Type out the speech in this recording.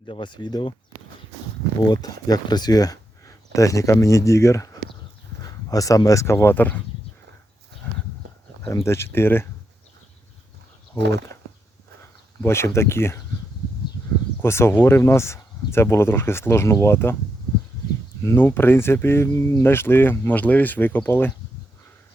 Для вас відео. От, як працює техніка міні-дігер, а саме ескаватор МД4. От. Бачимо такі косогори в нас. Це було трошки сложнувато. Ну, в принципі, знайшли можливість, викопали.